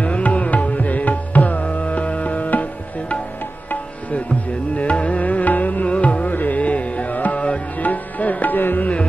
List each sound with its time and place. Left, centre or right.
0.0 s music: left
4.7 s music: left